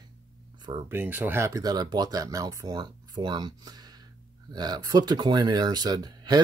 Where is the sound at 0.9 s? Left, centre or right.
Centre.